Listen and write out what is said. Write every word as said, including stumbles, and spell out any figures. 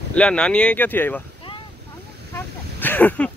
એટલે આ નાની અહીં ક્યાંથી આવ્યા?